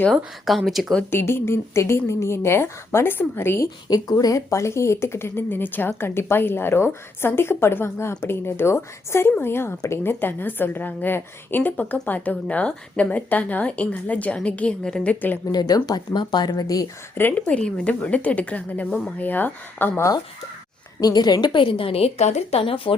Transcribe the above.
காமிச்சுக்கோ. திடீர்னு திடீர்னு நீ என்ன மனசு மாறி என் கூட பழகி ஏற்றுக்கிட்டேன்னு நினைச்சா கண்டிப்பாக எல்லாரும் சந்தேகப்படுவாங்க அப்படின்னதோ சரி மாயா அப்படின்னு தனா சொல்கிறாங்க. இந்த பக்கம் பார்த்தோம்னா நம்ம தனா எங்கெல்லாம் ஜானகி அங்கேருந்து கிளம்பினதும் பத்மா பார்வதி ரெண்டு பேரையும் வந்து வெளுத்து எடுக்கிறாங்க நம்ம மாயா. ஆமாம், நீங்கள் ரெண்டு பேரும் தானே கதிர் தானா?